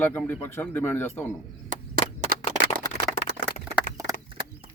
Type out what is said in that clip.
Committee పక్షాన్ని demand చేస్తూ ఉన్నాం.